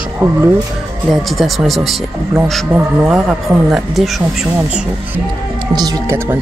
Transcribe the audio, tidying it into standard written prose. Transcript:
Ou bleu. Les Adidas, on les a aussi blanches, bande noire. Après, on a des champions en dessous. 18,99.